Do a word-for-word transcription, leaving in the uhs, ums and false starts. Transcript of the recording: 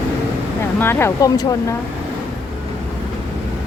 เนี่ยมาแถวกรมชลนะ